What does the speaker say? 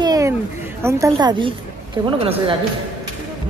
A un tal David. Qué bueno que no soy David.